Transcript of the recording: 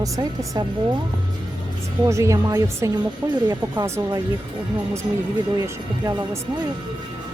Проситися, бо схожі я маю в синьому кольорі. Я показувала їх в одному з моїх відео, я ще купляла весною.